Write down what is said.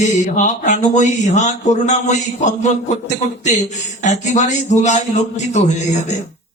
হা প্রাণময়ী, হা করুণাময়ী ক্রন্দন করতে করতে একেবারেই ধুলায় লুণ্ঠিত হয়ে গেলে।